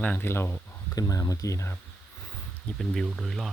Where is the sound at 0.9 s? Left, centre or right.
Left.